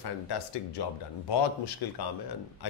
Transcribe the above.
Fantastic job done. बहुत मुश्किल काम है and I